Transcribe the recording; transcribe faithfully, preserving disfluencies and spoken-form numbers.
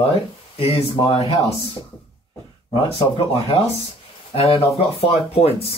Right, is my house, right? So I've got my house and I've got five points.